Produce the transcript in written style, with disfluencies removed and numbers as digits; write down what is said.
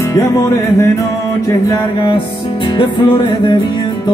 De amores de noches largas, de flores de viento.